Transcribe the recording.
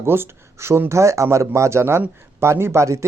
August সন্ধ্যায় আমার মা জানান, পানি বাড়িতে।